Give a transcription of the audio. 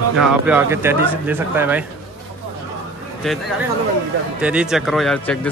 यहाँ पे आके टेडी ले सकता है भाई। टेडी चेक करो यार, चेक।